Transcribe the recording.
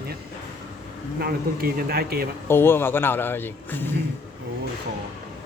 เนี้ย เน่าในต้นเกมยันท้ายเกมอะ โอเวอร์มาก็เน่าแล้วเอาจริง โอ้ยคอ